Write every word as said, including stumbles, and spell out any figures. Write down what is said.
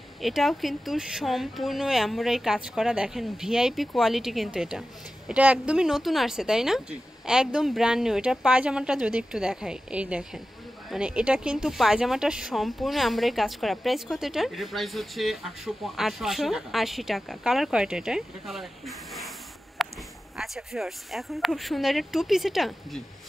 এটাও কিন্তু সম্পূর্ণ এমব্রয়ডারি কাজ করা, দেখেন ভিআইপি কোয়ালিটি কিন্তু এটা। এটা একদমই নতুন আসছে, তাই না? একদম ব্র্যান্ড নিউ। এটা পায়জামাটা যদি একটু দেখাই, এই দেখেন, মানে এটা কিন্তু পায়জামাটা সম্পূর্ণ এমব্রয়ডারি কাজ করা। প্রাইস কত এটার? এটার প্রাইস হচ্ছে আটশো আটশো আশি টাকা। কালার কয়টা এটা? এটা কালার একটা। আচ্ছা ভিউয়ার্স, এখন খুব সুন্দর এটা টু পিস এটা। জি।